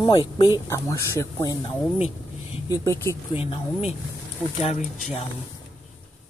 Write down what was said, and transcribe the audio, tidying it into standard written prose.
Mọ̀ pé àwọn ṣe Queen Naomi, wípé kí Queen Naomi kó dáríjì àwọn.